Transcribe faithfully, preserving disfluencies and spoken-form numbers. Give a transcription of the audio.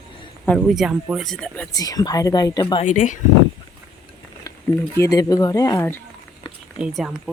আর ওই জাম পড়েছে দেখাচ্ছি, ভাইয়ের গাড়িটা বাইরে ঢুকিয়ে দেবে ঘরে। আর এই জাম।